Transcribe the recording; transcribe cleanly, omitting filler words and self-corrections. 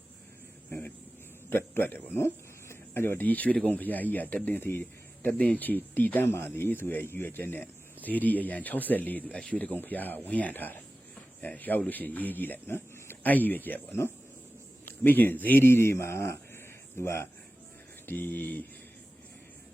တွက်တွက်တယ်ပေါ့နော်။အဲ့တော့ဒီရွှေတိဂုံဘုရားကြီးကတတင်စီတတင်ချီတီတတ်ပါသည်ဆိုရရွယ်ချက်နဲ့ဇေဒီအရန်64သူအရွှေတိဂုံဘုရားကဝန်းရံထားတာ။အဲရောက်လို့ရှိရင်ရေးကြည့်လိုက်နော်။အဲ့ရွယ်ချက်ပေါ့နော်။မိခင်ဇေဒီတွေမှာသူကဒီ